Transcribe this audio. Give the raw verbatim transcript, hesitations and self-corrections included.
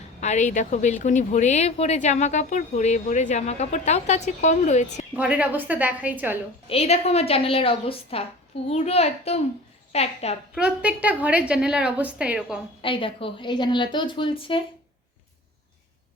আর এই দেখো বেলকনি ভরে ভরে জামা কাপড়, ভরে ভরে জামা কাপড়, তাও তার চেয়ে কম রয়েছে। ঘরের অবস্থা দেখাই চলো। এই দেখো আমার জানালার অবস্থা, পুরো একদম প্যাকড আপ। প্রত্যেকটা ঘরের জানালার অবস্থা এরকম। এই দেখো এই জানালাতেও ঝুলছে।